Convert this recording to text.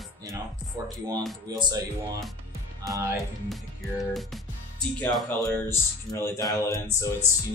You know, the fork you want, the wheel set you want. You can pick your decal colors. You can really dial it in so it's